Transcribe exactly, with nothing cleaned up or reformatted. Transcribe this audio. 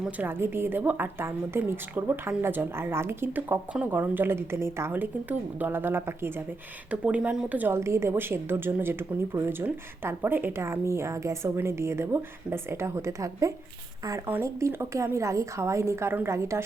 চামচ রাগি দিয়ে দেবো আর তার মধ্যে মিক্সড করব ঠান্ডা জল। আর রাগি কিন্তু কখনো গরম জলে দিতে নেই, তাহলে কিন্তু দলা দলা পাকিয়ে যাবে। তো পরিমাণ মতো জল দিয়ে দেবো সেদ্ধর জন্য যেটুকুনি প্রয়োজন। তারপরে এটা আমি গ্যাস ওভেনে দিয়ে দেবো, ব্যাস এটা হতে থাকবে। আর অনেক দিন ওকে আমি রাগি খাওয়াইনি, কারণ রাগিটা।